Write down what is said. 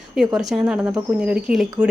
അയ്യോ, കുറച്ചങ്ങ് നടന്നപ്പോൾ കുഞ്ഞിനൊരു കിളിക്കൂട്.